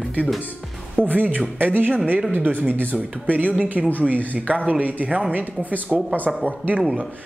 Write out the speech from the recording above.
2022. O vídeo é de janeiro de 2018, período em que o juiz Ricardo Leite realmente confiscou o passaporte de Lula.